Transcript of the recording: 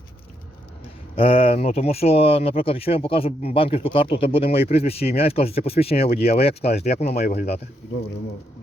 Ну, тому що, наприклад, якщо я вам покажу банківську карту, то буде моє прізвище, ім'я і скажу, це посвідчення водія. Ви як скажете, як воно має виглядати? Добре, ну.